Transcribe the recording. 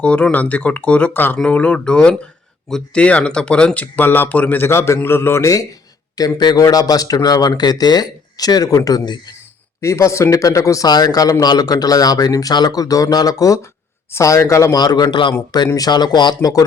నందికొట్కూరు, కర్నూలు, డోన్, గుత్తి, అనంతపురం, చిక్బల్లాపూర్ మీదుగా బెంగళూరులోని Kempegowda bus terminal 1కి అయితే చేరుకుంటుంది. ఈ బస్సు సున్నిపెంటకు సాయంకాలం 4:50, దోర్నాలకు సాయంకాలం 6:30, ఆత్మకూరు.